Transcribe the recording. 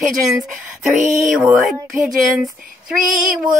Pigeons, three wood pigeons, three wood.